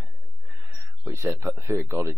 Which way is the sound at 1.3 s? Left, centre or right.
Right.